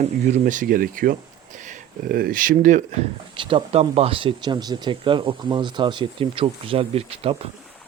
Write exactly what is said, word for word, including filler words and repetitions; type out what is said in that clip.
Yürümesi gerekiyor. Şimdi kitaptan bahsedeceğim size tekrar. Okumanızı tavsiye ettiğim çok güzel bir kitap.